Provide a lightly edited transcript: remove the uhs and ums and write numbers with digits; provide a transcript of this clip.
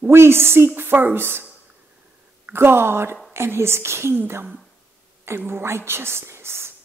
We seek first God and his kingdom and righteousness.